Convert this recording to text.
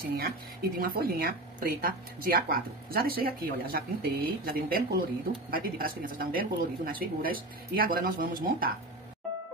E de uma folhinha preta de A4. Já deixei aqui, olha, já pintei, já dei um belo colorido. Vai pedir para as crianças dar um belo colorido nas figuras. E agora nós vamos montar.